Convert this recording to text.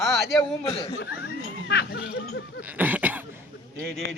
அதே ஊம்புது. டேய் டேய்.